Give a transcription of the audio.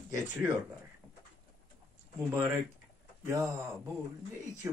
Getiriyorlar. Mübarek ya bu ne iki